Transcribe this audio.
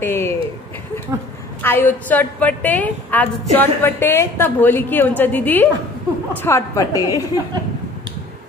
आयो चटपटे, आज चटपटे त भोलि के हुन्छ दिदी? छटपटे।